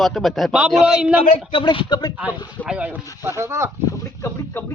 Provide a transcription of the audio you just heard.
તો બધા. બાબુડો એમના કબડે કબડે કબડે. આયો આયો. પાછો તો. કબડ્ડી કબડ્ડી કબડ્ડી.